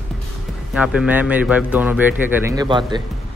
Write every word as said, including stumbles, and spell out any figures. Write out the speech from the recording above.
यहाँ पे मैं मेरी वाइफ दोनों बैठ के करेंगे बातें।